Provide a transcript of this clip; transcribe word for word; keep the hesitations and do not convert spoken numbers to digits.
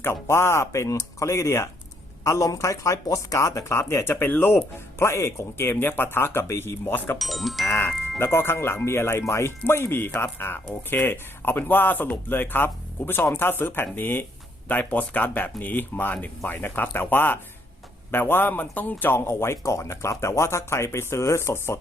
กับว่าเป็นเขาเรียกไงดีอะ อารมณ์คล้ายๆโปสการ์ดนะครับเนี่ยจะเป็นรูปพระเอกของเกมเนี้ยปะทะกับเบฮีมอสครับผมอ่าแล้วก็ข้างหลังมีอะไรไหมไม่มีครับอ่าโอเค เอาเป็นว่าสรุปเลยครับคุณผู้ชมถ้าซื้อแผ่นนี้ได้โปสการ์ดแบบนี้มาหนึ่งใบนะครับ แต่ว่า แบบว่ามันต้องจองเอาไว้ก่อนนะครับ แต่ว่าถ้าใครไปซื้อสด